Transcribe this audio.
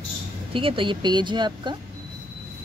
ठीक है, तो ये पेज है आपका।